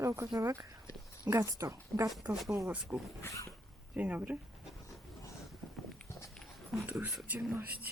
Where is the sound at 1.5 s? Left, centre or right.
Right.